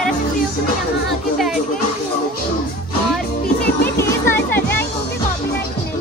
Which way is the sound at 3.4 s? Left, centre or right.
Left.